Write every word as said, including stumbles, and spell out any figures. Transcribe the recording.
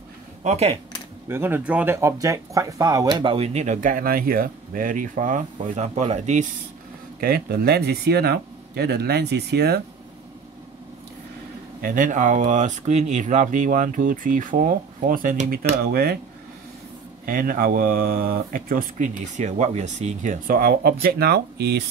Okay, we're going to draw that object quite far away, but we need a guideline here, very far. For example, like this. Okay, the lens is here now. Okay, the lens is here. And then our screen is roughly one, two, three, four, four centimeter away. And our actual screen is here, what we are seeing here. So our object now is